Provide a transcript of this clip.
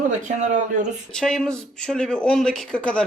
Bunu da kenara alıyoruz. Çayımız şöyle bir 10 dakika kadar.